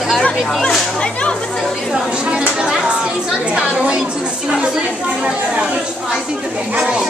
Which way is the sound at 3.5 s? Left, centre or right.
Centre.